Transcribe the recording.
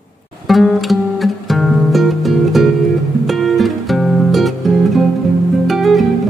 (no speech)